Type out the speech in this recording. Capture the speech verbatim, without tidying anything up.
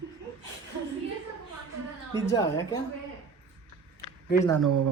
ನಿಜ ಯಾಕೆ ಗೈಸ್ ನಾನು.